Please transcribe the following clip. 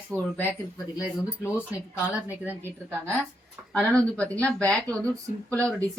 Back இருக்கு பார்த்தீங்களா? இது வந்து close neck, collar neck தான் கேட்டிருக்காங்க. அதனால வந்து பார்த்தீங்கன்னா பேக்ல வந்து ஒரு சிம்பிளா ஒரு டிசைன்.